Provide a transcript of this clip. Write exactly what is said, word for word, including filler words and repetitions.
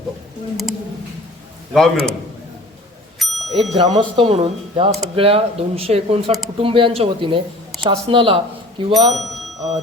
गाव मिळून. एक ग्रामस्थ म्हणून या सगळ्या दोनशे एकोणसाठ कुटुंबियांच्या वतीने शासनाला किंवा अ,